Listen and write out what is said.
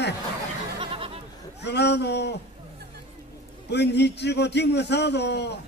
Süla no, pünhi chiko thi müsa zo.